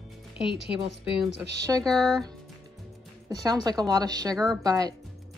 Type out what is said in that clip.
8 tablespoons of sugar. This sounds like a lot of sugar, but